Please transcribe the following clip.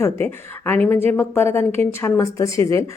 ठेवते आणि म्हणजे मग परत आणखीन छान मस्त शिजेल.